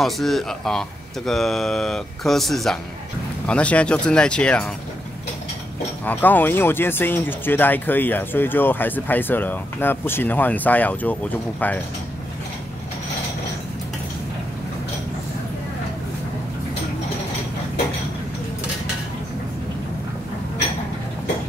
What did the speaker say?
好是这个柯市长，好，那现在就正在切了啊。啊，刚好因为我今天声音就觉得还可以啊，所以就还是拍摄了哦。那不行的话很沙哑，我就不拍了。